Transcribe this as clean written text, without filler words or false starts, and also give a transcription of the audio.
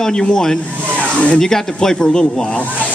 You won, and you got to play for a little while.